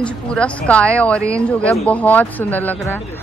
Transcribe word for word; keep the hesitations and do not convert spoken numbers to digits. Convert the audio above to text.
पूरा sky orange हो गया, बहुत सुंदर लग रहा है।